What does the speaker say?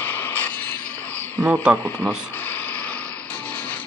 Ну, вот так вот у нас.